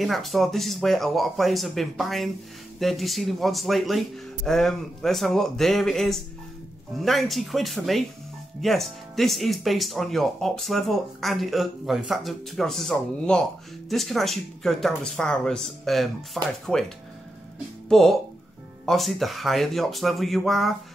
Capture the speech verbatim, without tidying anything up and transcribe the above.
In-app store. This is where a lot of players have been buying their Desealing Rods lately. Um, let's have a look. There it is. ninety quid for me. Yes, this is based on your ops level, and it, uh, well, in fact, to be honest, this is a lot. This could actually go down as far as um, five quid. But obviously, the higher the ops level you are,